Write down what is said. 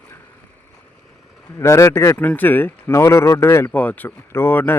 డైరెక్ట్గా ఇటు నుంచి నవులూరు రోడ్డు వెళ్ళిపోవచ్చు, రోడ్డునే.